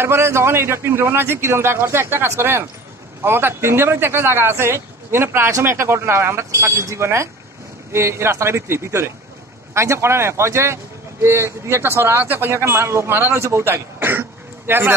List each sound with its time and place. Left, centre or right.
0.0 s speech: right